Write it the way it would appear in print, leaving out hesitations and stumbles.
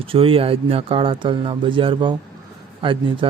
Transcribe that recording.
જોઈએ આજના કાળા તલના બજાર ભાવ. આજની.